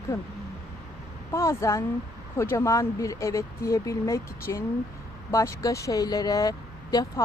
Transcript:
Bazen kocaman bir evet diyebilmek için başka şeylere defa.